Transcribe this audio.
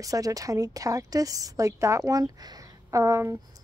Such a tiny cactus like that one.